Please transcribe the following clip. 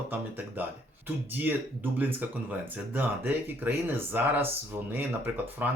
Там і так далі. Тут діє Дублінська конвенція. Да, деякі країни зараз вони, наприклад, Франція.